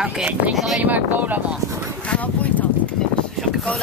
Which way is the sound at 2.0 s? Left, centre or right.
Left.